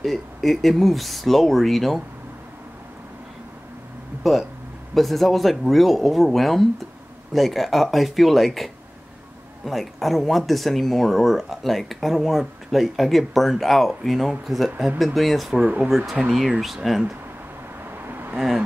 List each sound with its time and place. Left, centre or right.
0.0 s speech: centre
4.2 s speech: centre
9.7 s speech: centre
15.5 s speech: centre
16.2 s speech: centre
18.0 s a sound: right